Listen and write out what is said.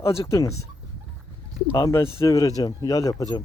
Acıktınız. Tamam, ben size vereceğim. Yal yapacağım.